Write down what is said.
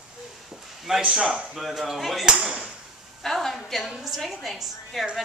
Nice shot, but what are you doing? Oh, I'm getting in the swing of things here at Red.